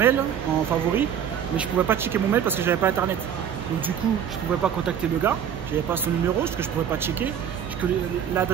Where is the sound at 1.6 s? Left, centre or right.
Centre.